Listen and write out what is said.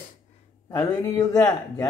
Lalu ini juga.